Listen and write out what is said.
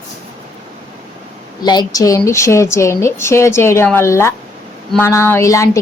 Like చేయండి, share చేయండి. Share చేయడం వల్ల మనం ఇలాంటి.